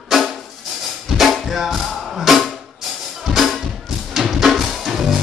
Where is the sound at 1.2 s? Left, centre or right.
Centre.